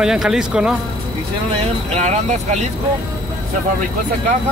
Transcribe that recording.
Allá en Jalisco, ¿no? Hicieron allá en Arandas, Jalisco. Se fabricó esa caja.